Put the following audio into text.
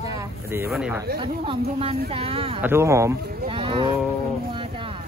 ดีวะนี่นะ ปลาทูหอมทูมันจ้า ปลาทูหอม จ้า โอ้ ทูนัวจ้า